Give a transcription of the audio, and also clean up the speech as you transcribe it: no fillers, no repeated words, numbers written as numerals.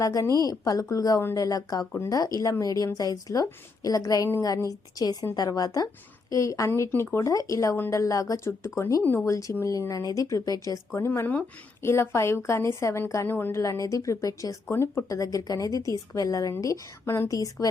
అలాగని పలుకులుగా ఉండేలా కాకుండా ఇలా మీడియం సైజులో ఇలా గ్రైండింగ్ అనేది చేసిన తర్వాత ఈ అన్నిటిని కూడా ఇలా ఉండల్లాగా చుట్టుకొని నువ్వుల చిమ్మిలిని అనేది ప్రిపేర్ చేసుకొని మనము ఇలా 5 కానీ 7 కానీ ఉండలు అనేది ప్రిపేర్ చేసుకొని పుట్ట దగ్గరికి అనేది తీసుకువెళ్ళాలండి. మనం.